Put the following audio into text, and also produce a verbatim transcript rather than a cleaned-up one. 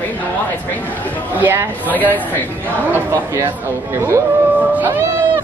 Cream? Do you want ice cream? Yes. Do you want to get ice cream? Oh fuck yes. Oh, here we go.